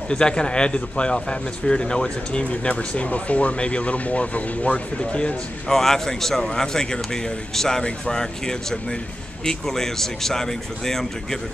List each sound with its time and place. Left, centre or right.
0.1 s speech: centre
5.7 s speech: centre